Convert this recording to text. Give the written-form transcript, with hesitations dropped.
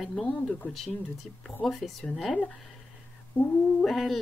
De coaching de type professionnel, où elle